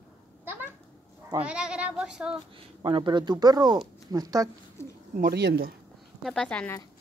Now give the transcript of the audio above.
Toma. Bueno. Ahora grabo yo. Bueno, pero tu perro me está mordiendo. No pasa nada.